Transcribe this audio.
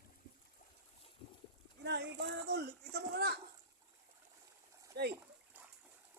Ina, ikaw na tol. Ito mo ka na. Day.